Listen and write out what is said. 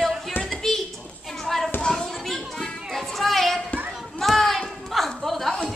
They'll hear the beat and try to follow the beat. Let's try it. My mom. Oh, that one.